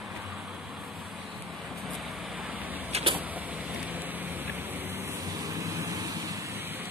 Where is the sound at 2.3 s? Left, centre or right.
Right.